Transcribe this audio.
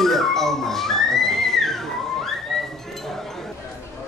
Oh my God, okay.